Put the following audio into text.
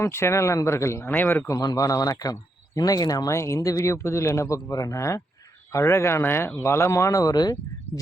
Channel நண்பர்கள் அனைவருக்கும் அன்பான வணக்கம். இன்றைக்கி நாம் இந்த வீடியோ பதிவில் என்ன பார்க்க போகிறோன்னா, அழகான வளமான ஒரு